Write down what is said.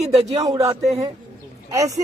धज्जियां उड़ाते हैं। ऐसे।